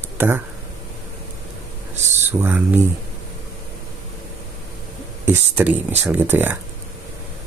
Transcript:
Akta suami istri, misal gitu ya.